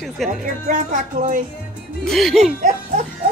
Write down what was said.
That's your grandpa, Chloe.